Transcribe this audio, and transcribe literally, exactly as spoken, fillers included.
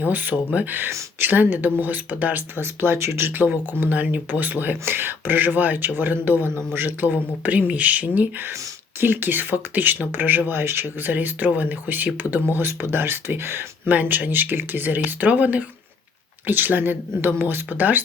Особи, члени домогосподарства сплачують житлово-комунальні послуги, проживаючи в орендованому житловому приміщенні. Кількість фактично проживаючих зареєстрованих осіб у домогосподарстві менша, ніж кількість зареєстрованих, і члени домогосподарства.